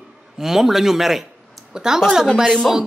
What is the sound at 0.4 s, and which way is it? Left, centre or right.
A man's voice, centre.